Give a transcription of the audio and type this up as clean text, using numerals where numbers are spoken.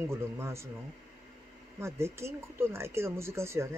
ぐるん回すの。まあできんことないけど難しいわね。